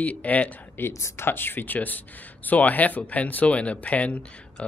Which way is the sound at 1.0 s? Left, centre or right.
Left.